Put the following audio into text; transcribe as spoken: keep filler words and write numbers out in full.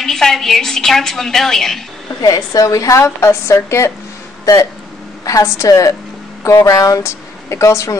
Ninety-five years to count to one billion. Okay, so we have a circuit that has to go around. It goes from